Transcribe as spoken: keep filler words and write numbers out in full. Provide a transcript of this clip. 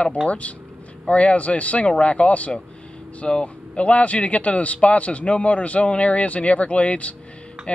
Boards, or he has a single rack also. So it allows you to get to those spots. There's no motor zone areas in the Everglades.